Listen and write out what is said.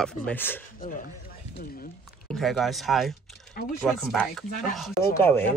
From this. Okay guys, hi. Welcome back. We're going.